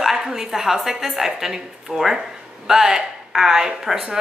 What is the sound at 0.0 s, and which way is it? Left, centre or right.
A woman's voice, centre.